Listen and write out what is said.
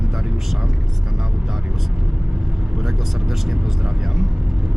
Dariusza z kanału Darius, którego serdecznie pozdrawiam.